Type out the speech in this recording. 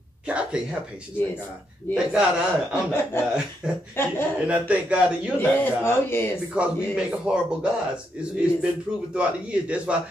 I can't have patience like God. Yes. Thank God I'm not God. And I thank God that you're not God. Oh, yes. Because we make horrible gods. It's been proven throughout the years. That's why.